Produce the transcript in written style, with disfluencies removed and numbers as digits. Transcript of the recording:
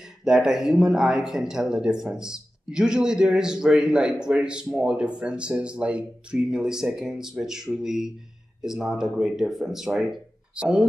that a human eye can tell the difference. Usually there is very small differences, like 3 milliseconds, which really is not a great difference, right? So